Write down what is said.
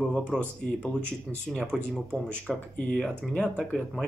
Вопрос и получить всю необходимую помощь как и от меня, так и от моих.